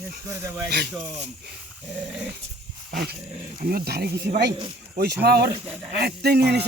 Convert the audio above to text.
শেষ করে দেবো একদম। ভাই, আমি ওর ধারে গেছি ভাই, ওই সময় ওর আয়ত্তে নিয়ে নিছে।